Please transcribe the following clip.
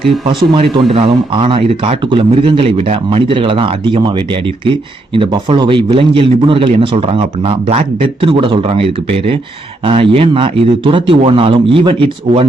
பசு மாதிரி தோன்றினாலும் ஆனால் இது காட்டுக்குள்ள மிருகங்களை விட மனிதர்களை தான் அதிகமாக வேட்டையாடி இருக்கு. இந்த பஃபலோவை விலங்கியல் நிபுணர்கள் என்ன சொல்றாங்க அப்படின்னா பிளாக் டெத்னு கூட சொல்றாங்க இதுக்கு பேரு. ஏன்னா இது துரத்தி ஓடினாலும் even it's one